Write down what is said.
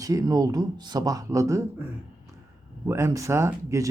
Ne oldu? Sabahladı. Ve emsa gece.